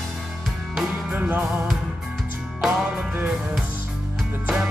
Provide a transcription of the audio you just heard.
We belong to all of this. The devil.